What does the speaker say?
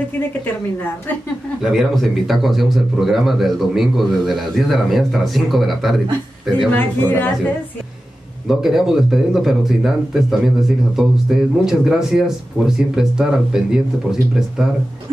Tiene que terminar. La hubiéramos invitado cuando hacíamos el programa del domingo desde las 10 de la mañana hasta las 5 de la tarde. Teníamos Imagínate. No queríamos despedirnos, pero sin antes también decirles a todos ustedes muchas gracias por siempre estar al pendiente, por siempre estar.